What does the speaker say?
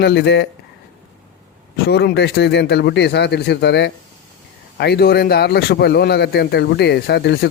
Showroom ಟೆಸ್ಟಲ್ಲಿದೆ ಅಂತ ಹೇಳ್ಬಿಟ್ಟು ಸಹ ತಿಳಿಸಿರ್ತಾರೆ. 5.5ರಿಂದ 6 ಲಕ್ಷ ರೂಪಾಯಿ ಲೋನ್ ಆಗುತ್ತೆ ಅಂತ ಹೇಳ್ಬಿಟ್ಟು ಸಹ ತಿಳಿಸಿರ್ತಾರೆ.